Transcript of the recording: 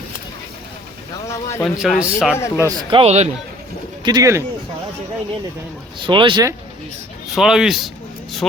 45-60 plus. का हो झाली? किती गेले? 1600 काही नेले. 1600, 1620.